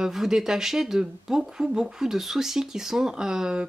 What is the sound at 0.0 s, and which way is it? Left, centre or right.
Speech, centre.